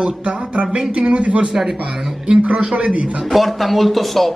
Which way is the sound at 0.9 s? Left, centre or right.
Right.